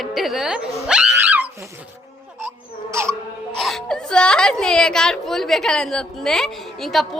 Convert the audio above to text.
పెట్టారు. సుహాసిని కాడ పూలు బేకాలని చూస్తుంది. ఇంకా.